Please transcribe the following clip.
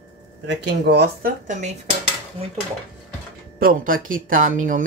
Pra quem gosta, também fica muito bom. Pronto, aqui tá a minha.